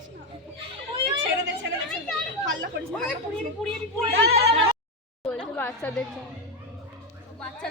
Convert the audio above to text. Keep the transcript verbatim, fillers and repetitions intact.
ছেড়ে দে, ছেড়ে দে, ছেড়ে দে। হাল্লা করিস না, হাল্লা করিস না। বলছে বাচ্চাদের জন্য। বাচ্চা।